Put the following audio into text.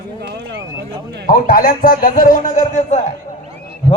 अहो, टाळ्यांचा गजर होणं गरजेचं आहे.